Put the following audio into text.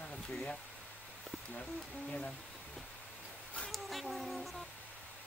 Country yeah. No, yeah then.